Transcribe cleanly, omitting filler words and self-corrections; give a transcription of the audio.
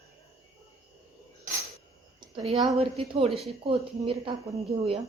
तर यावरती थोडीशी कोथिंबीर टाकून घेऊया.